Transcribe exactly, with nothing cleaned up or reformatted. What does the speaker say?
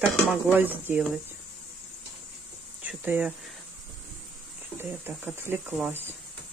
Так могла сделать. Что-то я, что-то я так отвлеклась.